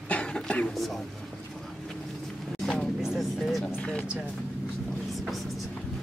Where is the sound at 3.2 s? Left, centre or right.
Centre.